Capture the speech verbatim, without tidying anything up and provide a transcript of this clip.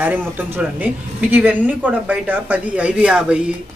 శారీ మొత్తం చూడండి. మీకు ఇవన్నీ కూడా బయట పది ఐదు యాభై.